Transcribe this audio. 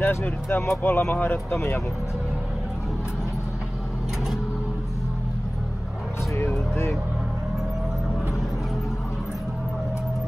Pitäisi yrittää mopolla mahdottomia, mutta silti.